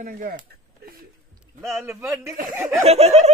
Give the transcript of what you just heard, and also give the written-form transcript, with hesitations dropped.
लाल बंड।